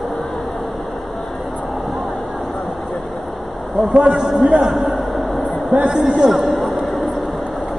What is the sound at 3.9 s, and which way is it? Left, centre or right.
Speech, right.